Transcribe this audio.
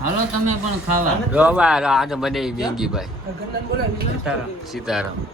હાલો તમે પણ ખાવા. જો ભાઈ, આ તો બને મેગી ભાઈ. સીતારામ. સીતારામ.